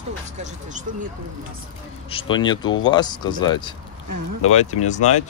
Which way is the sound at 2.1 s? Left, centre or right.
Centre.